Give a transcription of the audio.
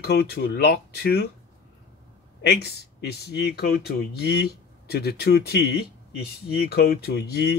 Equal to log 2, x is equal to e to the 2t is equal to e.